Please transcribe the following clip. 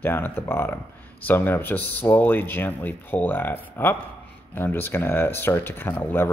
down at the bottom. So I'm going to just slowly, gently pull that up, and I'm just going to start to kind of lever.